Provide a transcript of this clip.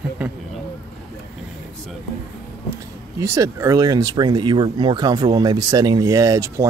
You know, and then set move. You said earlier in the spring that you were more comfortable maybe setting the edge, playing.